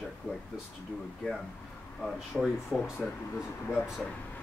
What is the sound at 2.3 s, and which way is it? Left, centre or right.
Speech, centre.